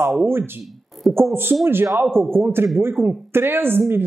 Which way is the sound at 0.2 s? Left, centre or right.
Right.